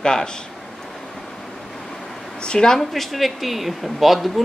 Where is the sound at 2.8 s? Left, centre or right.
Centre.